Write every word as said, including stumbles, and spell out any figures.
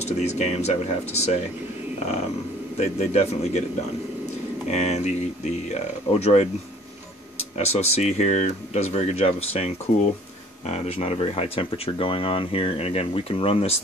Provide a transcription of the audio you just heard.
Of these games, I would have to say. Um, they, they definitely get it done. And the, the uh, Odroid S O C here does a very good job of staying cool. Uh, there's not a very high temperature going on here. And again, we can run this